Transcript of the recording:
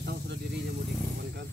Tahu sudah dirinya mau dikorbankan.